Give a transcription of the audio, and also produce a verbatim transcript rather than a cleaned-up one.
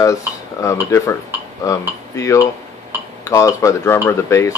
Has um, a different um, feel caused by the drummer, the bass,